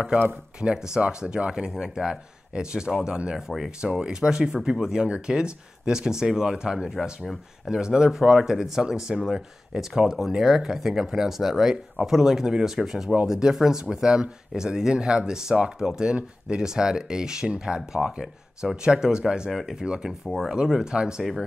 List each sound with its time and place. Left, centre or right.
0.6 s speech: centre
3.8 s speech: centre
19.5 s speech: centre
19.8 s speech: centre
20.2 s speech: centre
20.9 s speech: centre
21.2 s speech: centre